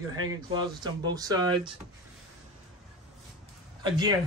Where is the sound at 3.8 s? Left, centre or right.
Centre.